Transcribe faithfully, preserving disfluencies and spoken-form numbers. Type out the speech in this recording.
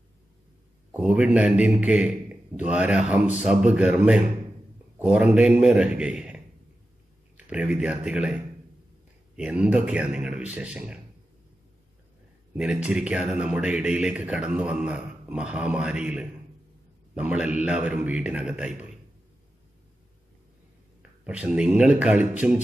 Covid nineteen के द्वारा हम सब घर में क्वारंटाइन में रह गए हैं. പ്രിയ വിദ്യാർത്ഥികളെ, എന്തൊക്കെയാണ് നിങ്ങളുടെ വിശേഷങ്ങൾ? നനച്ചിരിക്കാതെ നമ്മുടെ ഇടയിലേക്ക് കടന്നു വന്ന മഹാമാരിയിൽ നമ്മളെല്ലാവരും വീട്ടിനകത്തായി പോയി. പക്ഷെ നിങ്ങൾ കളിച്ചും.